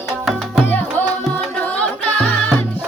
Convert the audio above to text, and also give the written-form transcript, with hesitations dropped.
দেহ মন প্রাণ।